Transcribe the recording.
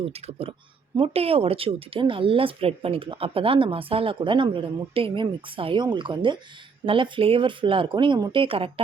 ஊற்றிக்க போகிறோம். முட்டையை உடச்சி ஊற்றிட்டு நல்லா ஸ்ப்ரெட் பண்ணிக்கணும். அப்போ தான் அந்த மசாலா கூட நம்மளோட முட்டையுமே மிக்ஸ் ஆகி உங்களுக்கு வந்து நல்லா ஃப்ளேவர்ஃபுல்லாக இருக்கும். நீங்கள் முட்டையை கரெக்டாக.